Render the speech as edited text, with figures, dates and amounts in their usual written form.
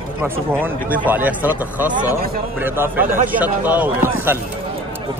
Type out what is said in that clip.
مثل ما تشوفوا هون بيضيفوا عليها سلطة خاصة بالإضافة للشطه وللخل.